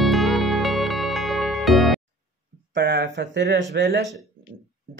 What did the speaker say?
Para facer as velas.